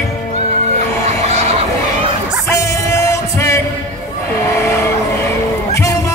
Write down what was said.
Celtic! Come.